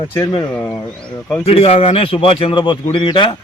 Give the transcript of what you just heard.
Chairman council కాగానే సుభాష్ చంద్రబోస్ గుడిని గిట.